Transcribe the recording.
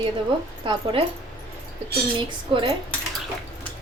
দিয়ে দেবো। তারপরে একটু মিক্স করে।